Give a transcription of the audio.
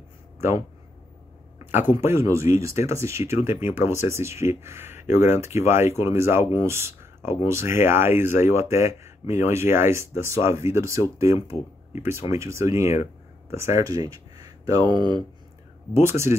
Então, acompanhe os meus vídeos, tenta assistir, tira um tempinho para você assistir. Eu garanto que vai economizar alguns reais aí, ou até milhões de reais da sua vida, do seu tempo e principalmente do seu dinheiro. Tá certo, gente? Então, busca se